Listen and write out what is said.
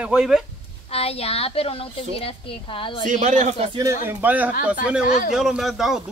Güey, ve. Ah, ya, pero no te hubieras quejado. Sí, varias ocasiones, en varias actuaciones vos, diablo, me has dado.